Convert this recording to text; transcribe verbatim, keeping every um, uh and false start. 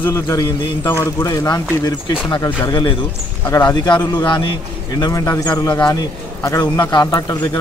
రోజులు జరిగింది. ఇంతవరకు కూడా ఎలాంటి వెరిఫికేషన్ అక్కడ జరగలేదు. అక్కడ అధికారులు కానీ, ఎండోమెంట్ అధికారులు కానీ, అక్కడ ఉన్న కాంట్రాక్టర్ దగ్గర.